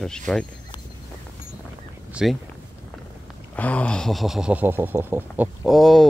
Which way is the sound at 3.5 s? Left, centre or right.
Centre.